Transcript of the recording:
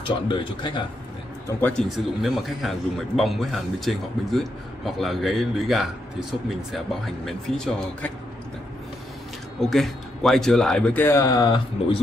Trọn đời cho khách hàng. Trong quá trình sử dụng, nếu mà khách hàng dùng máy bong mối hàn bên trên hoặc bên dưới hoặc là gãy lưỡi gà thì shop mình sẽ bảo hành miễn phí cho khách. Ok, quay trở lại với cái nội dung.